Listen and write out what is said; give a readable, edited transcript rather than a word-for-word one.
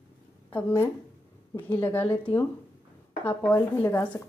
अब मैं घी लगा लेती हूँ, आप ऑयल भी लगा सकते।